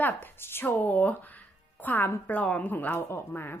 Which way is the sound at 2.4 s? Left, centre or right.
Centre.